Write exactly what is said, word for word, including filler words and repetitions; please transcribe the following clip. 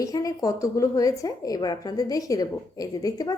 এখানে কতগুলো হয়েছে এবার আপনাদের দেখিয়ে দেবো। এই যে দেখতে পাচ্ছেন।